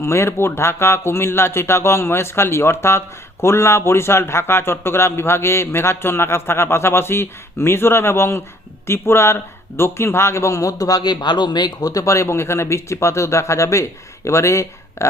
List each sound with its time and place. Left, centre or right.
0.0 s a man's voice: left